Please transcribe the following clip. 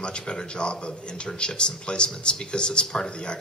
Much better job of internships and placements because it's part of the